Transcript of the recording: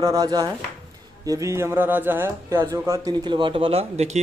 राजा है, ये भी यमरा राजा है प्याजों का 3 किलोवाट वाला। देखिए।